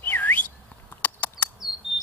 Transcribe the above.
(no speech)